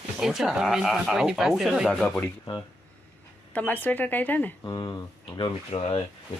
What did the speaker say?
એ જો કમેન્ટમાં કોઈની પાસે આવું છે ને હોય. ધાગા પડી ગયા. હા. તમારે સ્વેટર કાઢ્યા ને? જો મિત્રો, આ.